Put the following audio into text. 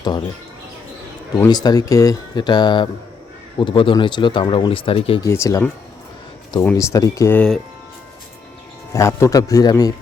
হবে। তো 19 তারিখে এটা উদ্বোধন হয়েছিল, তো আমরা 19 তারিখে গিয়েছিলাম। তো 19 তারিখে এতটা ভিড় আমি